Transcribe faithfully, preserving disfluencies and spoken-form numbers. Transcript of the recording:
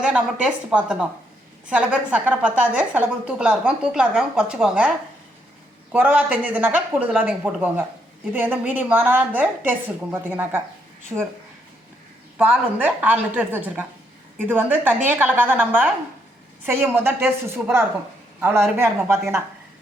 நம்ம டேஸ்ட் பார்த்தணும். சில பேருக்கு சர்க்கரை பத்தாது, சில பேருக்கு தூக்கலாக இருக்கும். தூக்கலாக இருக்கவங்க குறைச்சிக்கோங்க. குறவாக தெரிஞ்சதுனாக்கா கூடுதலாக நீங்கள் போட்டுக்கோங்க. இது எந்த மீடியமான அந்த டேஸ்ட் இருக்கும் பார்த்தீங்கன்னாக்கா. சுகர் பால் வந்து ஆறு லிட்டர் எடுத்து வச்சுருக்கேன். இது வந்து தண்ணியே கலக்காத நம்ம செய்யும் போது தான் டேஸ்ட்டு சூப்பராக இருக்கும். அவ்வளோ அருமையாக இருக்கும் பார்த்தீங்கன்னா.